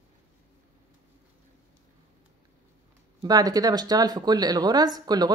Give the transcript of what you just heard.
بعد كده بشتغل في كل الغرز، كل غرزة.